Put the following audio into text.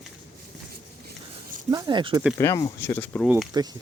Далі, якщо йти прямо через провулок Тихий,